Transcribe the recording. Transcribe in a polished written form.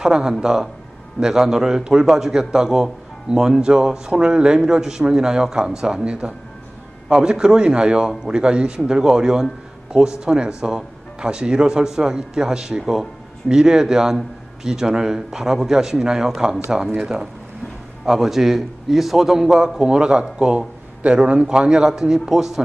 사랑한다. 내가 너를 돌봐주겠다고 먼저 손을 내밀어 주심을 인하여 감사합니다. 아버지, 그로 인하여 우리가 이 힘들고 어려운 보스턴에서 다시 일어설 수 있게 하시고 미래에 대한 비전을 바라보게 하심 인하여 감사합니다. 아버지, 이 소돔과 고모라 같고 때로는 광야 같은 이 보스턴.